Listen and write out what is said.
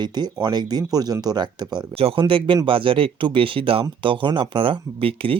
অনেক দিন পর্যন্ত রাখতে পারবে। যখন দেখবেন বাজারে একটু বেশি দাম, তখন আপনারা বিক্রি।